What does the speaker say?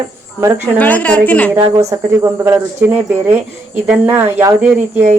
ಮರುಕ್ಷಣವೇ ಕರಗಿ ನೀರಾಗುವ ಸಕ್ಕರೆ ಗೊಂಬೆಗಳ ರುಚಿನೇ ಬೇರೆ. ಇದನ್ನ ಯಾವುದೇ ರೀತಿಯಾಗಿ.